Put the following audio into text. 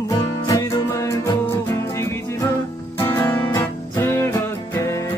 묻지도 말고 움직이지 마. 즐겁게.